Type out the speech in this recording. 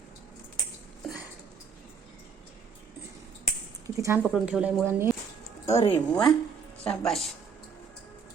किती छान पकडून ठेवलं आहे मुळांनी. अरे वा, शाबाश.